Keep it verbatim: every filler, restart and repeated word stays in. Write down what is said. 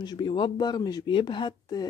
مش بيوبر، مش بيبهت.